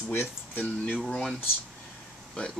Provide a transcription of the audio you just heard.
Width than the newer ones, but